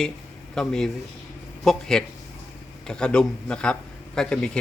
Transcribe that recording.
ก็มี พวกเห็ด กับกระดุมนะครับ ก็จะมีเค